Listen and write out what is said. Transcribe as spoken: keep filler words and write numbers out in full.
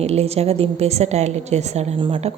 లేచాక దింపేస్తే టాయిలెట్ చేస్తాడనమాట.